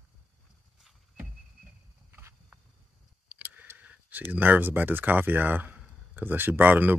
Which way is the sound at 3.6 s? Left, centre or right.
Right.